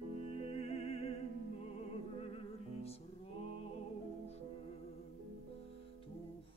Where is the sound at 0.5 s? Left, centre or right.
Left.